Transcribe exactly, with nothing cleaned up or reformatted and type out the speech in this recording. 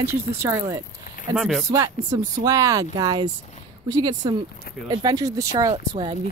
Adventures with Charlotte. And some sweat and some swag, guys. We should get some Adventures with Charlotte swag.